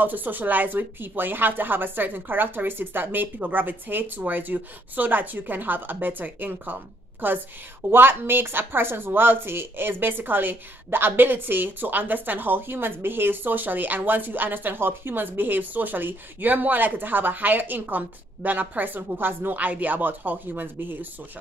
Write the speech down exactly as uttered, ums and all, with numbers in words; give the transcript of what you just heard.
To socialize with people, and you have to have a certain characteristics that make people gravitate towards you so that you can have a better income. Because what makes a person wealthy is basically the ability to understand how humans behave socially. And once you understand how humans behave socially, you're more likely to have a higher income than a person who has no idea about how humans behave socially.